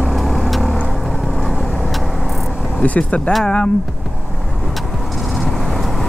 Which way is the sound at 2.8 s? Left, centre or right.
Left.